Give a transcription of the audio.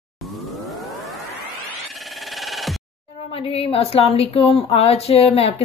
अस्सलाम वालेकुम। आज मैं आपके